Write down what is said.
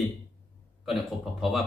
Koj nyuam qhuav phov phov vaj.